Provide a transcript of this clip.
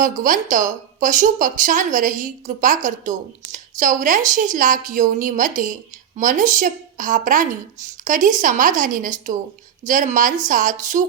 भगवंत पशुपक्ष्यांवरही कृपा करतो. 84 लाख योनीमध्ये मनुष्य हा प्राणी कधी समाधानी नसतो. जर माणसात सुख.